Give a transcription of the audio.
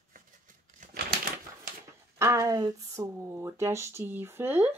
Also, der Stiefel.